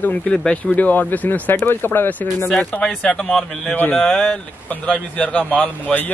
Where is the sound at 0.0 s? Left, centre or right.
Left.